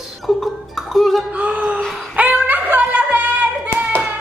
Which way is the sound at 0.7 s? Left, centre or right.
Centre.